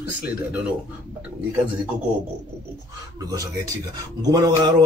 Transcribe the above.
Switzerland, I don't know, but nyika dziri kokoko ndiko zvakaitika. Mukomana wakarova.